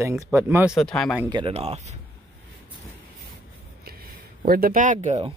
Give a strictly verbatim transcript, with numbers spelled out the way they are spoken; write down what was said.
Things, but most of the time I can get it off. Where'd the bag go?